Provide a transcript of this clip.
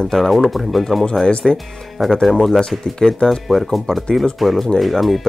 Entrar a uno, por ejemplo, entramos a este. Acá tenemos las etiquetas, poder compartirlos, poderlos añadir a mi